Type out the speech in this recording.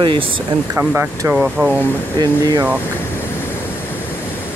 Place and come back to our home in New York.